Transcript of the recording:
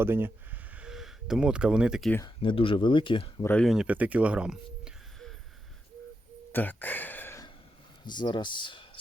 Тому от кавуни такі не дуже великі, в районі 5 кг. Так, зараз.